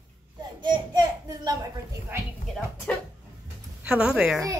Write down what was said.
This is not my birthday, so I need to get out. Hello there.